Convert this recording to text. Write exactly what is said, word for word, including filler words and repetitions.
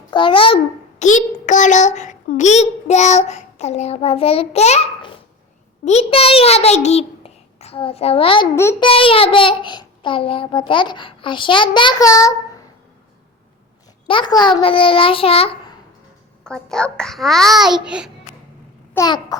করো, গিফট করো, গিফট দাও, তাহলে আমাদেরকে দিতেই হবে গিফট, খাওয়া দাওয়া দিতেই হবে। তাহলে আমাদের আশা দেখো, দেখো আমাদের আশা কত খাই দেখো।